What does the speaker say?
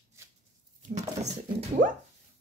Donc, ça, c'est une... Ouh.